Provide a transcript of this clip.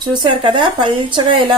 చూసారు కదా, పల్చగా ఇలా.